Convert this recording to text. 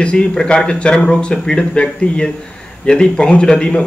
किसी भी प्रकार के चर्म रोग से पीड़ित व्यक्ति यदि पहुंच नदी में।